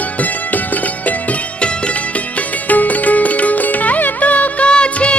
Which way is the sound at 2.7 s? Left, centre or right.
Left.